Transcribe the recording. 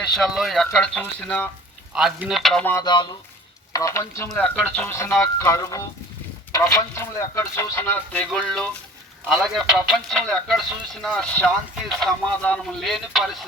దేశాల్లో ఎక్కడ చూసినా అగ్ని ప్రమాదాలు, ప్రపంచంలో ఎక్కడ చూసినా కరువు, ప్రపంచంలో ఎక్కడ చూసినా తెగుళ్ళు, అలాగే ప్రపంచంలో ఎక్కడ చూసినా శాంతి సమాధానం లేని పరిస్థితి.